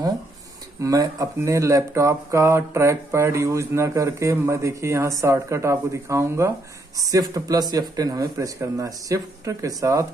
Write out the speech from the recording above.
मैं अपने लैपटॉप का track pad use ना करके मैं देखिए यहाँ शॉर्टकट आपको दिखाऊंगा। Shift plus F10 हमें प्रेस करना है, शिफ्ट के साथ।